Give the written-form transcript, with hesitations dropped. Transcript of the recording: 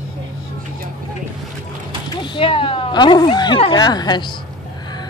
Yeah. Oh my gosh.